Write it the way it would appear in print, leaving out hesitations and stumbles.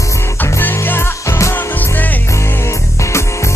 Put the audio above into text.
I think I understand.